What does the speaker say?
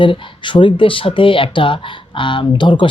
শরিকদের সাথে একটা দর।